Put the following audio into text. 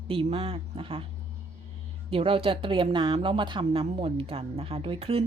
ดีมากนะคะ เดี๋ยวเราจะเตรียมน้ำแล้วมาทำน้ำมนต์กันนะคะด้วยคลื่น